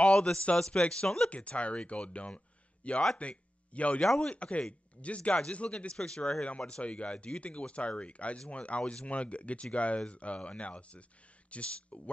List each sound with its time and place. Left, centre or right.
0.0 s speech: centre
4.0 s speech: centre
4.3 s speech: left